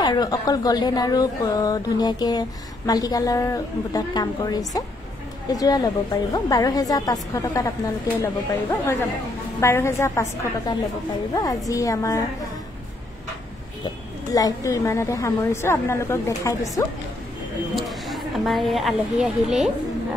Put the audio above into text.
আৰু অকল গল্ডেন আৰু ধুনীয়াকৈ মাল্টি কালাৰ বুটাত কাম কৰিছে। এইযোৰা ল'ব পাৰিব 12,500 টকাত আপোনালোকে ল'ব পাৰিব, হৈ যাব 12,500 টকাত ল'ব পাৰিব। আজি আমাৰ লাইভটো ইমানতে সামৰিছোঁ, আপোনালোকক দেখাই দিছোঁ। আমাৰ আলহী আহিলেই।